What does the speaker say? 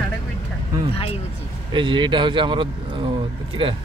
ଏଇ ଏଇଟା ହେଉଛି ଆମର କିରା।